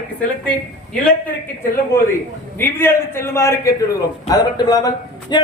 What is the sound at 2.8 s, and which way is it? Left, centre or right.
A man's voice, centre.